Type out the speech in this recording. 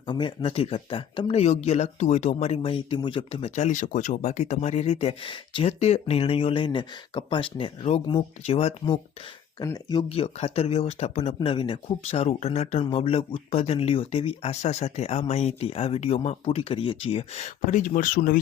અમે નથી કરતા. તમને યોગ્ય લાગતું હોય તો અમારી માહિતી મુજબ તમે ચાલી શકો છો. બાકી તમારી રીતે જે તે નિર્ણયો લઈને કપાસને રોગમુક્ત, જીવાતમુક્ત અને યોગ્ય ખાતર વ્યવસ્થાપન અપનાવીને ખૂબ સારું ટનાટન મબલક ઉત્પાદન લ્યો તેવી આશા સાથે આ માહિતી આ વિડીયોમાં પૂરી કરીએ છીએ. ફરી જ મળશું નવી.